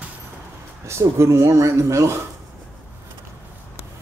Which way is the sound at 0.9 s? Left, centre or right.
Right.